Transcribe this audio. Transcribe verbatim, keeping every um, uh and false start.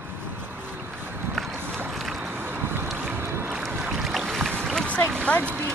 Looks like Bud's being.